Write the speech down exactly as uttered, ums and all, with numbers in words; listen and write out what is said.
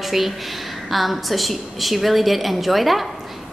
Um, so she, she really did enjoy that.